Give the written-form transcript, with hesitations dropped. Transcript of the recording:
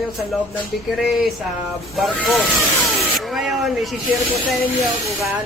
Sa loob ng bakery, sa barko. So ngayon, isi-share ko sa inyo kung gaano